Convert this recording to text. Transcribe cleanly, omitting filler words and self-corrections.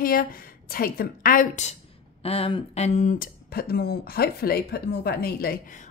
Here, take them out and put them all, hopefully put them all back neatly.